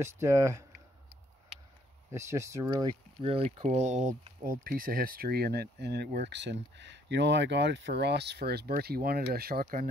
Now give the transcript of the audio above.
It's just a really, really cool old piece of history, and it works. And you know, I got it for Ross for his birth. He wanted a shotgun.